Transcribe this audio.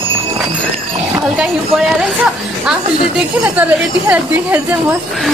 हल्का हिउँ परेको रहेछ, आफूले त देखेन, तर यतिखेर देखेर चाहिँ मस्त।